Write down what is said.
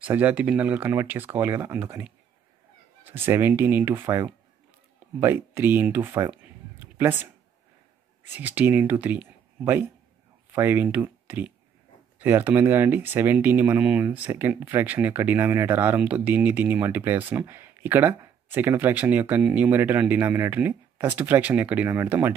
సజాతి భిన్నాలుగా convert చేసుకోవాలి కదా, అందుకని. So 17 into 5 by 3 into 5 plus 16 into 3 by 5 into 3. So ఇది అర్థమైంది కదండి. 17ని మనము సెకండ్ ఫ్రాక్షన్ యొక్క డినామినేటర్ ఆరంతో దీన్ని దీన్ని మల్టిప్లై చేస్తున్నాం. ఇక్కడ సెకండ్ ఫ్రాక్షన్ యొక్క న్యూమరేటర్ అండ్ డినామినేటర్ని ఫస్ట్ ఫ్రాక్షన్ యొక్క డినామినేటర్తో మల్టిప్లై.